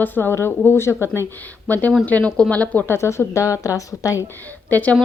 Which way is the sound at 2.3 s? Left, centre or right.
Centre.